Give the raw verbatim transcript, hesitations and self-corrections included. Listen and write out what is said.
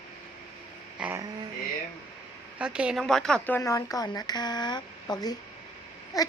อ่า เอ็ม โอเค น้องบอสขอตัวนอนก่อนนะครับ บอกดิ